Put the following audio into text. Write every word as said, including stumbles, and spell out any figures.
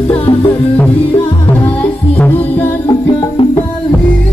Terima kasih. Bukan kembali.